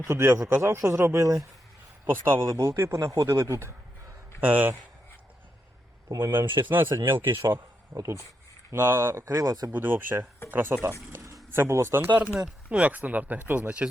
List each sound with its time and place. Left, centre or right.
0.1 s a man's voice: right
2.0 s a man's voice: right
4.4 s speech: right
6.6 s a man's voice: right
9.2 s speech: right
9.7 s speech: right